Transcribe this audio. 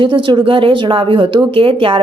ચુડગરે જણાવ્યું હતું કે ત્યાર.